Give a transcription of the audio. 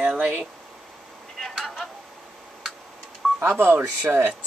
Really? Yeah. How about shit?